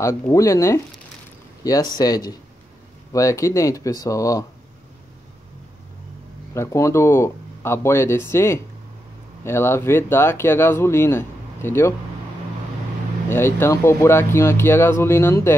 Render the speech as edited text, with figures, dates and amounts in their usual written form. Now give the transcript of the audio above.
Agulha, né? E a sede. Vai aqui dentro, pessoal, ó. Pra quando a boia descer, ela vedar aqui a gasolina, entendeu? E aí tampa o buraquinho aqui, a gasolina não desce.